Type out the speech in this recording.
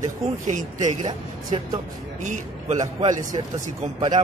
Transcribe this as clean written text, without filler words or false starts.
Junge integra, ¿cierto? Y con las cuales, ¿cierto? Si comparamos